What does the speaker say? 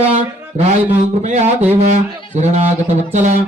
త్రాయి మాం కృపయా దేవ శరణాగత వత్సల.